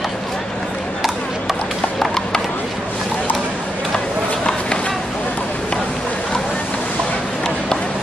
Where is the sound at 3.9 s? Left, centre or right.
Left.